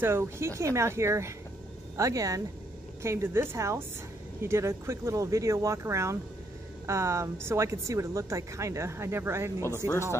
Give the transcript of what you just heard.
So he came out here again, came to this house. He did a quick little video walk around so I could see what it looked like, kinda. I hadn't even seen the home.